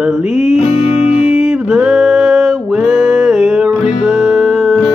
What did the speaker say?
Believe the weary bird.